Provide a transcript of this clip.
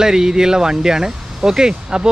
രീതിയിലുള്ള വണ്ടിയാണ്. ഓക്കെ, അപ്പോൾ.